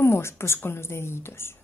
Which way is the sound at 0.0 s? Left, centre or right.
Left.